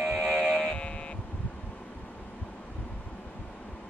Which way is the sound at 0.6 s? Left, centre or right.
Centre.